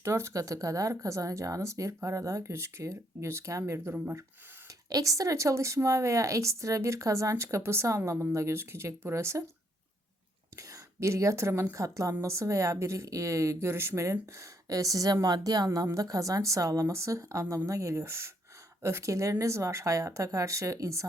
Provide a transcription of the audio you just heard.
4 katı kadar kazanacağınız bir parada gözüken bir durum var. Ekstra çalışma veya ekstra bir kazanç kapısı anlamında gözükecek burası. Bir yatırımın katlanması veya bir görüşmenin size maddi anlamda kazanç sağlaması anlamına geliyor. Öfkeleriniz var hayata karşı, insan.